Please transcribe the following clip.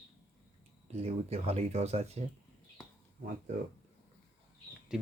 লেবুতে ভালোই রস আছে। আমার তো।